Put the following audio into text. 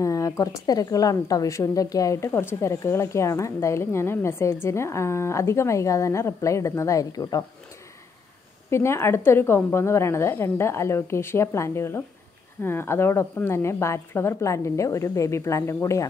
കുറച്ച് തിരക്കുകളാണ് കേട്ടോ, വിഷുവിന്റെ ഒക്കെ ആയിട്ട് കുറച്ച് തിരക്കുകളൊക്കെയാണ്. എന്തായാലും ഞാൻ മെസ്സേജിന് അധികം വൈകാതെ തന്നെ റിപ്ലൈ ഇടുന്നതായിരിക്കും കേട്ടോ. പിന്നെ അടുത്തൊരു കോംബോ എന്ന് പറയണത് രണ്ട് അലോക്കേഷ്യ പ്ലാന്റുകളും അതോടൊപ്പം തന്നെ ബാറ്റ് ഫ്ലവർ പ്ലാന്റിന്റെ ഒരു ബേബി പ്ലാന്റും കൂടിയാണ്.